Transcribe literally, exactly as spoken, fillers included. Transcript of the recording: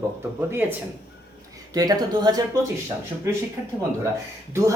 বক্তব্য দিয়েছেন। তো এটা তো দু হাজার পঁচিশ সাল। সুপ্রিয় শিক্ষার্থী বন্ধুরা, দু।